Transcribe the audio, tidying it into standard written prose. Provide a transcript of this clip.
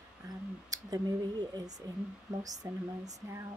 The movie is in most cinemas now.